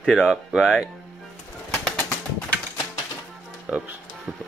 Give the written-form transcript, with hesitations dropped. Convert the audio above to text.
It up, right? Oops.